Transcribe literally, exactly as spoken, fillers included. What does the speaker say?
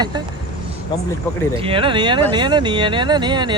Complete પકડી રહી.